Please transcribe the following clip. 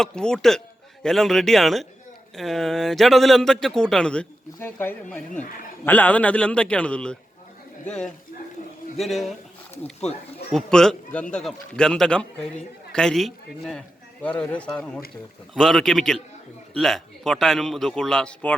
കൂട്ട് എല്ലാം റെഡിയാണ്. ചേട്ടാ, അതിൽ എന്തൊക്കെ കൂട്ടാണിത്? ഇത് കൈ മരുന്ന്. അല്ല, അതന്നെ, അതിലെന്തൊക്കെയാണ് ഇതുള്ളത്? ഇതിൽ ഉപ്പ്, ഉപ്പ്, ഗന്ധകം, ഗന്ധകം, കരി, കരി, പിന്നെ വേറെ ഒരു സാധനം കൂടി ചേർക്കണം. വേറൊരു കെമിക്കൽ അല്ലേ? പൊട്ടാനും ഇതൊക്കെ ഉള്ള സ്ഫോട.